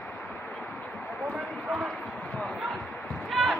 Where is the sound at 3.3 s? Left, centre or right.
Centre.